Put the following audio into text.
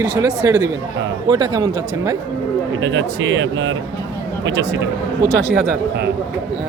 30 হলে ছেড়ে দিবেন। হ্যাঁ। ওইটা কেমন চাচ্ছেন ভাই? এটা যাচ্ছে আপনার 85 টাকা। 85,000। হ্যাঁ।